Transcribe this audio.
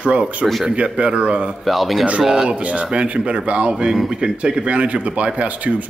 Stroke, so we can get better valving control of the suspension, better valving. We can take advantage of the bypass tubes.